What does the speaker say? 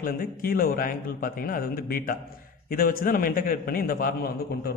கீழே ஒரு ஆங்கிள் பார்த்தீங்கன்னா அது வந்து பீட்டா. இதை வச்சு தான் நம்ம இன்டகிரேட் பண்ணி இந்த ஃபார்முலா வந்து கொண்டு வருவோம்.